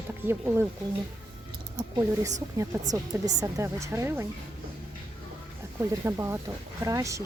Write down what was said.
Так, є в оливковому кольорі сукня 559 гривень. Колір набагато кращий.